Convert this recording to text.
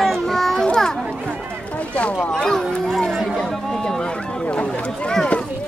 かいちゃんは？